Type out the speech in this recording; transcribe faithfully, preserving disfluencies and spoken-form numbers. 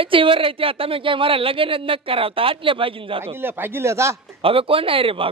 પચીસ વર્ષ ત્યાં તમે ક્યાંય મારા લગ્ન જ ન કરાવતા, એટલે ભાગીને જાતો. ભાગી લે, ભાગી લે, જા. હવે કોને રે ભાગ?